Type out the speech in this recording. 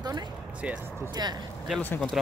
¿Dónde? Sí, es. Ya los encontramos.